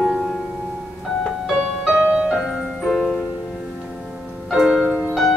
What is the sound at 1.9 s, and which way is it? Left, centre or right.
Music, right.